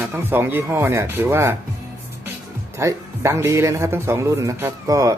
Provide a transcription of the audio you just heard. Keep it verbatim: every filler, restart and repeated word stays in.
ทั้งสองยี่ห้อเนี่ยถือว่า ใช้ดังดีเลยนะครับ ทั้งสองรุ่นนะครับ ก็